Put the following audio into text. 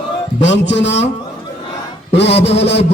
বঞ্চনা ও অবহেলার।